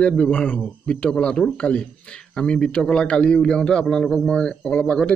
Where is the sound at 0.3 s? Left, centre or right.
Left.